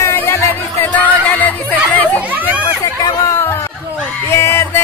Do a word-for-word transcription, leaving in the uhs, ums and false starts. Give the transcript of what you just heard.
Ya le diste dos, ya le diste tres y tu tiempo se acabó. Pierde.